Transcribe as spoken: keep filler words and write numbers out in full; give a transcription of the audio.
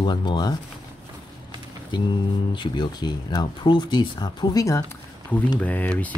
One more, ah. Think should be okay. Now prove this. Ah, proving ah, proving very simple.